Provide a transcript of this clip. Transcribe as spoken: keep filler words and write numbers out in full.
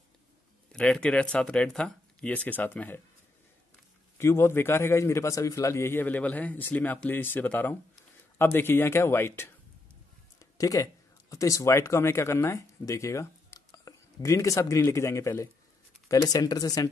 Red के red साथ red था, ये इसके साथ में है। क्यूब बहुत बेकार है गाइस, मेरे पास अभी फिलहाल यही अवेलेबल है, इसलिए मैं आपके लिए इससे बता रहा हूँ। अब देखिए यहाँ क्या है, व्हाइट, ठीक है। तो इस व्हाइट को हमें क्या करना है, देखिएगा ग्रीन के साथ ग्रीन लेके जाएंगे, पहले पहले सेंटर से सेंटर।